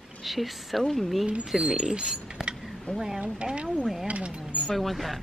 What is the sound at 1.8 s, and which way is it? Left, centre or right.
Speech, centre.